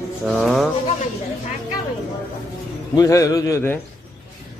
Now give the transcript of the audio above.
자, 잠깐만 기다려. 잠깐만 기다려. 문 잘 열어줘야 돼.